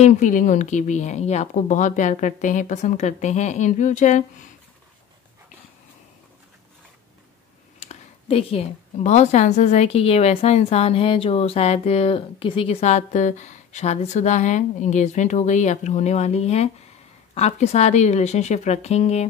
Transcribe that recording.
Same feeling उनकी भी है। ये आपको बहुत प्यार करते हैं, पसंद करते हैं। इन फ्यूचर देखिए बहुत चांसेस है कि ये वैसा इंसान है जो शायद किसी के साथ शादीशुदा है, एंगेजमेंट हो गई या फिर होने वाली है, आपके साथ ही रिलेशनशिप रखेंगे।